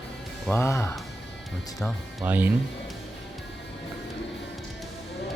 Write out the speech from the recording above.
와, 멋지다. 와인.